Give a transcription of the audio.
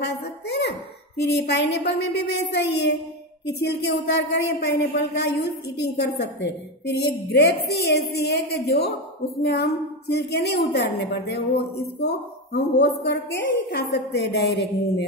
खा सकते हैं ना। फिर ये पाइनएप्पल में भी वैसा ही है कि छिलके उतार कर ये पाइनएप्पल का यूज ईटिंग कर सकते हैं। फिर ये ग्रेप्स ही ऐसी है कि जो उसमें हम छिलके नहीं उतारने पड़ते, वो इसको हम वॉश करके ही खा सकते हैं डायरेक्ट मुंह में।